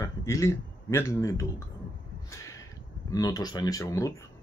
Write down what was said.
Или медленно и долго. Но то, что они все умрут,